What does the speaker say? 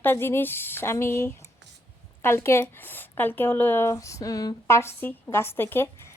একটা জিনিস আমি কালকে কালকে হলো পারছি গাছ থেকে।